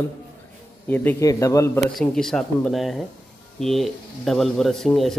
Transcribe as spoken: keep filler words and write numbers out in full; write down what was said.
ये देखिए double brushing के साथ में बनाया है, ये डबल ब्रशिंग ऐसे।